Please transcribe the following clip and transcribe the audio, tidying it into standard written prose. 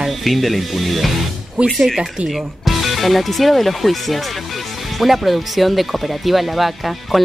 Fin de la impunidad. Juicio y castigo. El noticiero de los juicios. Una producción de Cooperativa La Vaca con